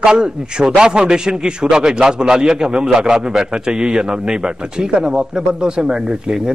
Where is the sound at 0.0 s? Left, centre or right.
Right.